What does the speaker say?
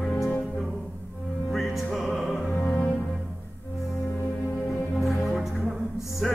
Point of no return. No backward glance.